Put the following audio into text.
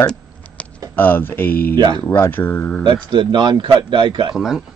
Of a Roger. That's the non-cut die cut. Clement.